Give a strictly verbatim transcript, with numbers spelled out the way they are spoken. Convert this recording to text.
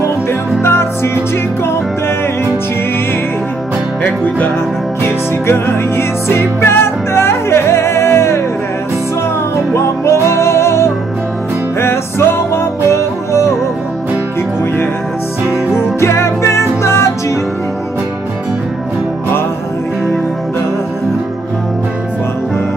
Contentar-se de contente, é cuidar que se ganhe e se perder. É só o amor, é só o amor que conhece o que é verdade. Ainda vou falar.